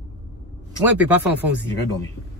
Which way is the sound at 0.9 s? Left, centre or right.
Centre.